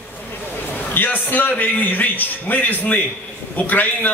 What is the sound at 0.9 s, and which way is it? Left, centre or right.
A man's voice, left.